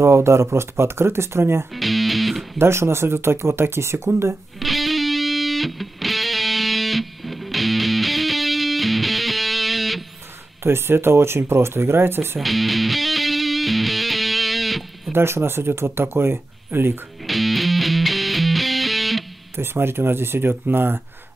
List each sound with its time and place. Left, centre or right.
0.0 s speech: right
1.8 s music: centre
2.6 s speech: right
4.6 s music: centre
10.6 s speech: right
12.4 s music: centre
15.1 s speech: right
17.3 s music: centre
19.5 s speech: right